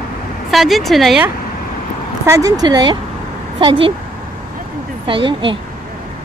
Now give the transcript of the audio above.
사진 주나요? 사진 주나요? 사진? 사진? 예.